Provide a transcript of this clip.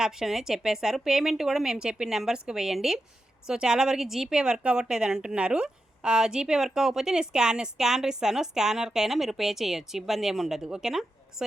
Option అనేది చెప్పేశారు. Payment కూడా మేము చెప్పిన నెంబర్స్కి వేయండి. సో చాలా వరకు జీపే వర్క్ అవ్వట్లేదు అని అంటున్నారు. జీపే వర్క్ అవ్వకపోతే నేను స్కానర్ ఇస్తాను, స్కానర్కైనా మీరు పే చేయొచ్చు, ఇబ్బంది ఏమి ఉండదు. ఓకేనా? సో.